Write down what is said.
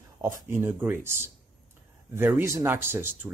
of inner Greece. There is an access to